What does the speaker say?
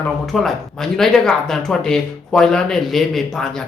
တော့မထွက်လိုက်ဘူး။ Man United ကအသံထွက်တယ်၊ Højlund နဲ့လဲမယ်ဘာညာ။